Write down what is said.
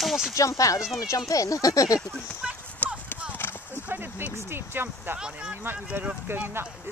Wants to jump out, doesn't want to jump in. It's quite a big steep jump, that one in. You might be better off going in that one.